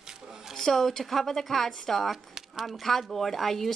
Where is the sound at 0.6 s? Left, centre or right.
Centre.